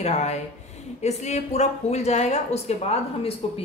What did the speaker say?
रहा है, इसलिए पूरा फूल जाएगा उसके बाद हम इसको।